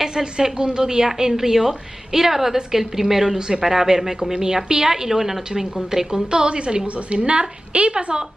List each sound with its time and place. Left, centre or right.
0.0 s a woman's voice: centre
3.3 s a woman's voice: right
6.3 s a woman's voice: right